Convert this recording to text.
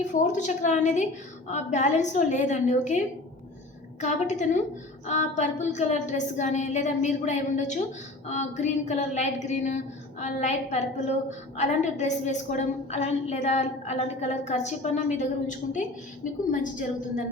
Fourth చక్ర అనేది బ్యాలెన్స్లో లేదండి. ఓకే, కాబట్టి తను purple colour dress కానీ, లేదా మీరు కూడా అయి ఉండొచ్చు, green colour, light green, light purple అలాంటి డ్రెస్ వేసుకోవడం, అలా లేదా అలాంటి కలర్ కర్చీఫ్ అన్నా మీ దగ్గర ఉంచుకుంటే మీకు మంచి జరుగుతుంది.